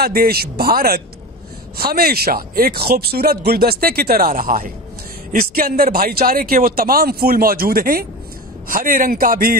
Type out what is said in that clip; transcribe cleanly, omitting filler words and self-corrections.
देश भारत हमेशा एक खूबसूरत गुलदस्ते की तरह रहा है। इसके अंदर भाईचारे के वो तमाम फूल मौजूद हैं, हरे रंग का भी,